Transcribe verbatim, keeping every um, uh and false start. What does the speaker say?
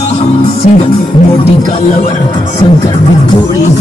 Singer मोटी का lover Shankar बिजोड़ी।